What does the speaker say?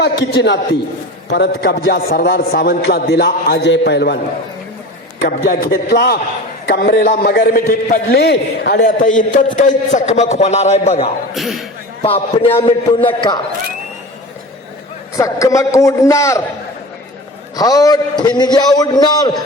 बाकीची नाती. परत कब्जा सरदार सावंतला दिला अजय पैलवान. कब्जा घेतला, कमरेला मगरमिठी पडली आणि आता इथंच काही चकमक होणार आहे बघा. पापण्या मिटू नका, चकमक उडणार, हो, ठिणग्या उडणार.